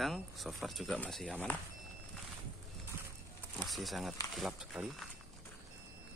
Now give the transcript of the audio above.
So far juga masih aman, masih sangat kilap sekali.